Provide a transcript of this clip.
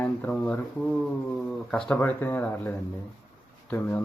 సాయంత్రం వరకు కష్టపడితేనే రావట్లేదండి. 900.